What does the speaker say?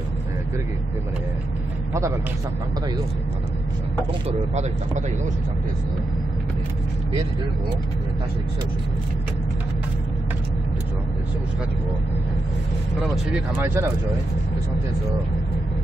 예, 그렇기 때문에 바닥을 항상 땅바닥에 놓으세요. 바닥. 봉돌을 바닥에 땅바닥에 놓으신 상태에서, 예, 배를 들고, 예, 다시 이렇게 세우시면 돼요. 그렇죠? 예, 세우셔가지고, 그러면 채비 가만히 있잖아요. 그죠? 그 상태에서.